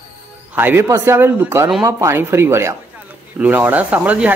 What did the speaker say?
Highway પાસે આવેલ દુકાનોમાં પાણી ફરી વળ્યા. લુણાવાડા શામળાજી.